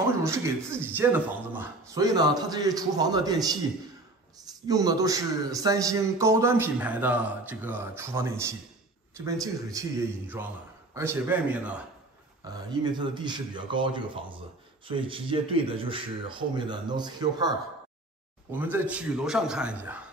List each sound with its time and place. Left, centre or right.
0.2 s a man's voice: centre
4.6 s a man's voice: centre